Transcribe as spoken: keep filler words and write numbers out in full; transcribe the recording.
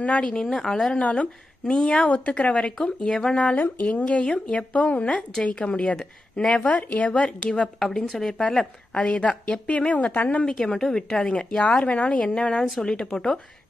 முன்னாடி நின்று அலறினாலும் நீயா ஒத்துக்கிற வரைக்கும் எவனாலும் எங்கேயும் எப்பவும் உன்னை ஜெயிக்க முடியாது. Never ever give up அப்படின்னு சொல்லியிருப்பார்ல, அதே தான். எப்பயுமே உங்க தன்னம்பிக்கை மட்டும் விட்டுறாதீங்க. யார் வேணாலும் என்ன வேணாலும் சொல்லிட்டு போட்டோம்.